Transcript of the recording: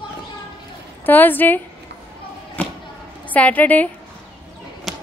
Thursday, Saturday.